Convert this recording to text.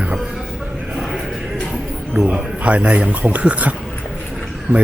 นะครับ ดูภายในยังคงคึกคัก ไม่